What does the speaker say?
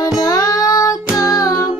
Mana kau.